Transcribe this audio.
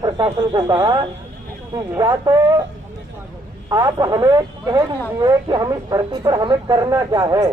प्रशासन को कहा कि या तो आप हमें कह दीजिए कि हम इस धरती पर हमें करना क्या है।